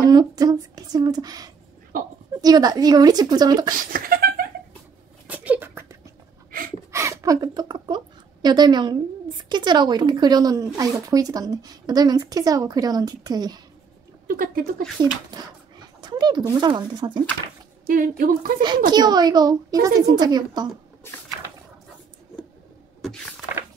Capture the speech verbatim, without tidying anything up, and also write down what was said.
밥 먹자, 스케줄 보자. 어. 이거 나 이거 우리 집 구조랑 똑같아. 티비 보고 방금 똑같고 여덟 명 스케줄하고 이렇게 그려놓은, 아 이거 보이지도 않네. 여덟 명 스케줄하고 그려놓은 디테일. 똑같아, 똑같아. 귀엽다. 창빈이도 너무 잘 나왔는데 사진? 이거 이건 컨셉인 것 같아요. 귀여워 이거. 이 사진 진짜 귀엽다.